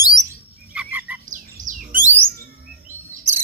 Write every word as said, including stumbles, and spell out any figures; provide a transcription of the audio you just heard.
(no speech)